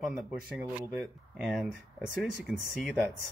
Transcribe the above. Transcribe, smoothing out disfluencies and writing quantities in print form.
On the bushing a little bit, and as soon as you can see that